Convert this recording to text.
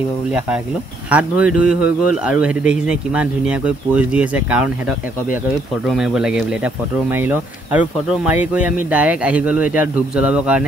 বুলি আশা ৰাখিলোঁ। হাত ভৰি ধুই হৈ গ'ল আৰু সিহঁতে দেখিছে কিমান ধুনীয়াকৈ প'জ দি আছে, কাৰণ সিহঁতক একপি একপি ফটো মাৰিব লাগে বোলে। এতিয়া ফটো মাৰি লওঁ আৰু ফটো মাৰি কৰি আমি ডাইৰেক্ট আহি গ'লোঁ এতিয়া ধূপ জ্বলাবৰ কাৰণে।